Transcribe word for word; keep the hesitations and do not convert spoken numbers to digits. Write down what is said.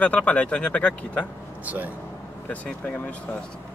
Vai atrapalhar, então a gente vai pegar aqui, tá? Isso aí. Que assim pega menos trânsito.